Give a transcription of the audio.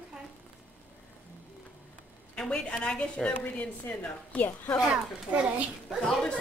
Okay. And I guess you know we didn't send them. Yeah. Okay. Today. All this.